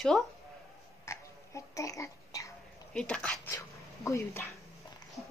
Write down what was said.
এটা খাচ্ছ? এটা খাচ্ছ গয়ুদা।